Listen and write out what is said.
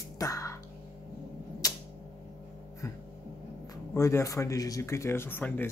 Star. Oyo des fans de Jésus-Christ, fan des.